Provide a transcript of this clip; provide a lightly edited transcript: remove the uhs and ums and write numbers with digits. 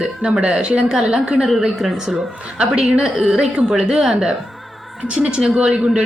நம்மட ஸ்ரீலங்காலெல்லாம் கிணறு இறைக்கிறேன்னு சொல்லுவோம். அப்படி இறைக்கும் பொழுது அந்த சின்ன சின்ன கோலி குண்டு.